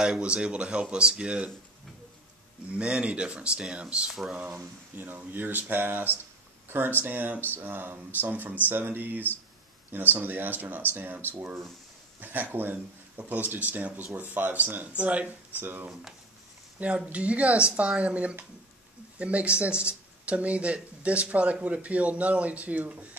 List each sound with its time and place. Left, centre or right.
0.2 s speech: right
2.7 s speech: right
4.1 s speech: centre
4.4 s speech: right
15.6 s speech: right
16.8 s speech: right